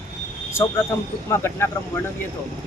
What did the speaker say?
સૌપ્રથમ ટૂંકમાં ઘટનાક્રમ વર્ણવીએ તો.